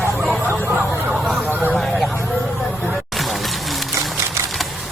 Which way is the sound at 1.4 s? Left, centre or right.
Right.